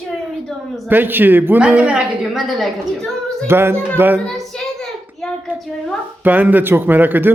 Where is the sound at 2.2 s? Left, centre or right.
Centre.